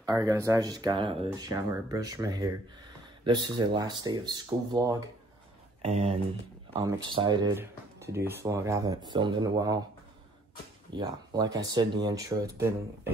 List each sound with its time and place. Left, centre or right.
0.0 s speech: centre
10.9 s speech: centre